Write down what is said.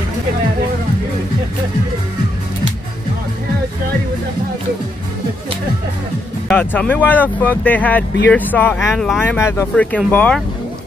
Tell me why the fuck they had beer, salt, and lime at the freaking bar.